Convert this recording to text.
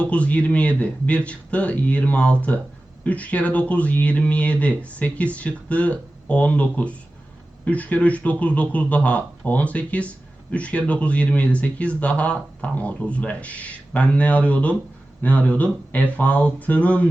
9 27. 1 çıktı 26. 3 kere 9 27. 8 çıktı 19. 3 kere 3 9, 9 daha 18. 3 kere 9 27, 8 daha tam 35. Ben ne arıyordum? Ne arıyordum? F6'nın.